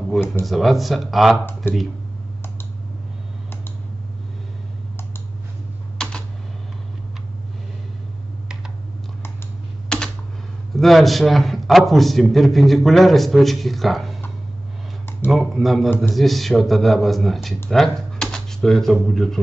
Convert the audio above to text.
Будет называться А3. Дальше опустим перпендикуляр из точки К. Ну, нам надо здесь еще тогда обозначить так, что это будет у